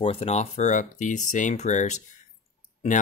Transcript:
Forth and offer up these same prayers. Now.